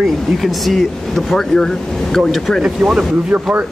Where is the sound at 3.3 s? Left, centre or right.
Right.